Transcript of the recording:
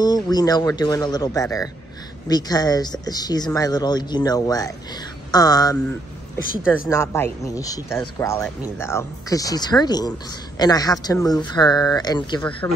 We know we're doing a little better because she's my little you know what. She does not bite me. She does growl at me though, because she's hurting and I have to move her and give her her